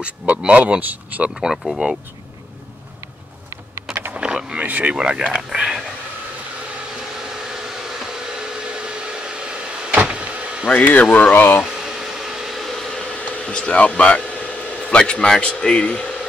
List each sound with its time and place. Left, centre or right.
0.3 s speech: right
1.3 s speech: centre
4.1 s power windows: centre
4.6 s speech: right
4.9 s speech: centre
7.2 s hair dryer: centre
10.7 s speech: left
11.6 s a sound: centre
13.4 s speech: centre